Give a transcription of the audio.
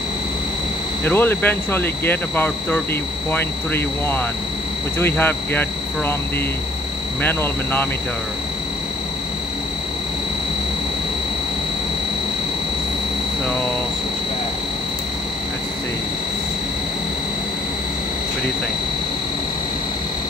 It will eventually get about 30.31, which we have get from the manual manometer. So Switch back. Let's see. What do you think?